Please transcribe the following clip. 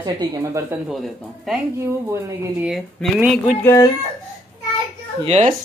अच्छा ठीक है, मैं बर्तन धो देता हूँ। Thank you बोलने के लिए। Mimi good girl. Yes.